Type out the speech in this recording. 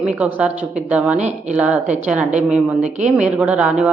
మీకు ఒకసారి చూపిద్దామని ఇలా తెచ్చానండి మీ ముందుకి. మీరు కూడా రాని.